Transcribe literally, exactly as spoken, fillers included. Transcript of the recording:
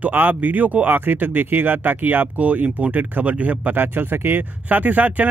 तो आप वीडियो को आखिरी तक देखिएगा ताकि आपको इम्पोर्टेंट खबर जो है पता चल सके। साथ ही साथ चैनल।